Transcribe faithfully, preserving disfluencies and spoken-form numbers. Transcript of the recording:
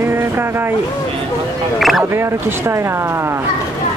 中華街食べ歩きしたいな。